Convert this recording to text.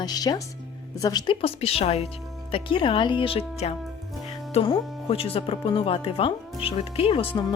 Наш час завжди поспішають, такі реалії життя. Тому хочу запропонувати вам швидкий в основному.